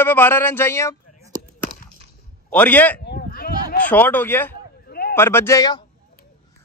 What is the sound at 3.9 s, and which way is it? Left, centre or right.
Speech, centre.